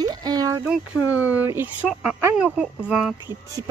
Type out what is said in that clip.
Et donc ils sont à 1,20 € les petits.